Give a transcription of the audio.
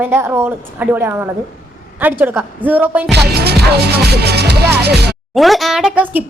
അതിന്റെ റോള് അടിപൊളിയാണെന്നുള്ളത് അടിച്ചെടുക്കാം. 0.5 കോയിൻ നമുക്ക് കിട്ടും. ഒരു ആഡ്, നിങ്ങൾ ആഡൊക്കെ സ്കിപ്പ്.